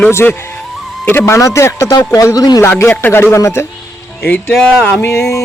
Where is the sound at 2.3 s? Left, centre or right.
Left.